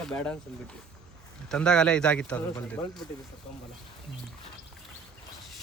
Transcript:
ಬೇಡ ಅನ್ಸಂದ್ಬಿಟ್ವಿ. ತಂದಾಗಲೇ ಇದಾಗಿತ್ತು ಅದು ಬಲ್ದಿತ್ತು. ಬಲ್ತ್ಬಿಟ್ಟಿದೆ ಸರ್ ಕೊಂಬಲ.